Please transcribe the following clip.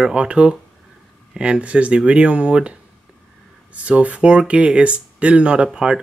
Auto, and this is the video mode. So 4K is still not a part